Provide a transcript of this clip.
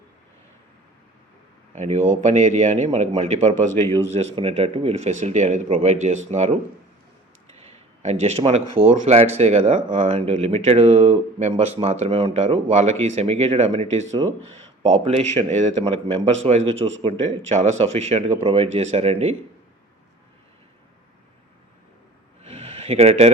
And ఈ open ఏరియాని మనకు మల్టీపర్పస్గా యూజ్ చేసుకునేటట్టు వీళ్ళు ఫెసిలిటీ అనేది ప్రొవైడ్ చేస్తున్నారు. అండ్ జస్ట్ మనకు 4 ఫ్లాట్సే కదా, and limited members మాత్రమే ఉంటారు. వాళ్ళకి semi-gated amenities population ఏదైతే మనకు మెంబర్స్ వైజ్గా చూసుకుంటే చాలా సఫిషియెంట్గా ప్రొవైడ్ చేశారండి. ఇక్కడ.